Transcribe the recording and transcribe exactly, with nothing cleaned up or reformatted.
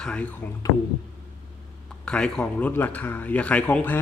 ขายของถูก ขายของลดราคา อย่าขายของแพ